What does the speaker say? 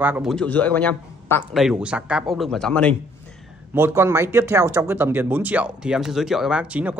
Bác là 4,5 triệu các bác nhá. Tặng đầy đủ sạc cáp, ốp lưng và dán màn hình. Một con máy tiếp theo trong cái tầm tiền 4 triệu thì em sẽ giới thiệu cho bác chính là.